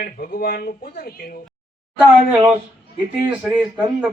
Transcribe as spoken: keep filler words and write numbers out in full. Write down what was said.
ભગવાનનું પૂજન કર્યું. ઇતિ શ્રી સ્કંદ.